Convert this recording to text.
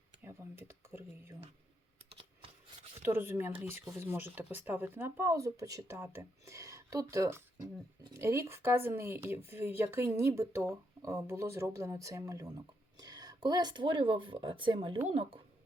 Я вам відкрию. Хто розуміє англійську, ви зможете поставити на паузу, почитати. Тут рік вказаний, в який нібито було зроблено цей малюнок. Коли я створював цей малюнок,